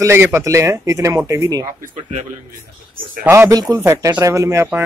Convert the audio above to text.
पतले के पतले हैं, इतने मोटे भी नहीं है। आप इसको ट्रैवल में ले जा सकते हो। हाँ बिल्कुल फैक्ट है, ट्रैवल में आप।